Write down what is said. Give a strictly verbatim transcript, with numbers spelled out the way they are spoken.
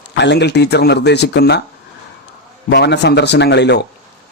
അല്ലെങ്കിൽ ടീച്ചർ നിർദ്ദേശിക്കുന്ന ഭവന സന്ദർശനങ്ങളിലോ.